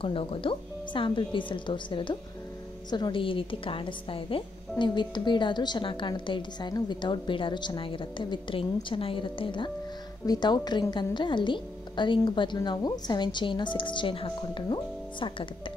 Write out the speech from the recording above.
ಹೋಗೋದು. Sample ಪೀಸಲ್ಲಿ ತೋರಿಸಿರೋದು. So ನೋಡಿ, ಈ ರೀತಿ ಕಾಣಿಸ್ತಾ ಇದೆ. ನೀವು ವಿತ್ ಬೀಡಾದರೂ ಚೆನ್ನಾಗಿ ಕಾಣುತ್ತೆ ಈ ಡಿಸೈನು, ವಿತೌಟ್ ಬೀಡಾದರೂ ಚೆನ್ನಾಗಿರುತ್ತೆ. ವಿತ್ ರಿಂಗ್ ಚೆನ್ನಾಗಿರುತ್ತೆ, ಇಲ್ಲ ವಿತೌಟ್ ರಿಂಗ್ ಅಂದರೆ ಅಲ್ಲಿ ರಿಂಗ್ ಬದಲು ನಾವು 7 ಚೈನು 6 ಚೈನ್ ಹಾಕ್ಕೊಂಡ್ರೂ ಸಾಕಾಗುತ್ತೆ.